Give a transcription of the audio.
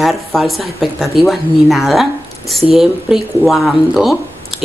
Falsas expectativas ni nada, siempre y cuando